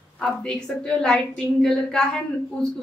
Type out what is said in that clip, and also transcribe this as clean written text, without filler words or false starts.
आप देख सकते हो light pink colour का है।